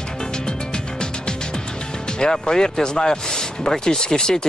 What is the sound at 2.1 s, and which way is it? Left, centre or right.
Speech, left.